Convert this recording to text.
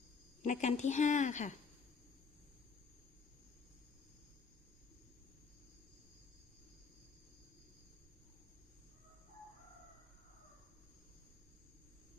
รายการที่5ค่ะ